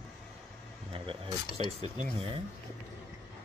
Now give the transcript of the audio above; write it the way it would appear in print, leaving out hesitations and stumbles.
Now that I have placed it in here,